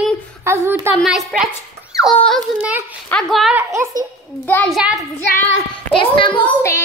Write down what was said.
Azul tá mais praticoso, né? Agora esse já testamos.